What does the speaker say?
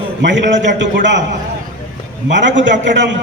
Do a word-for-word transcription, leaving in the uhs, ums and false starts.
మహిళల జట్టు కూడా మనకు దక్కడం.